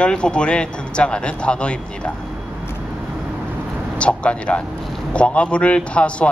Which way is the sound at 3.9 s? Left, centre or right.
Left.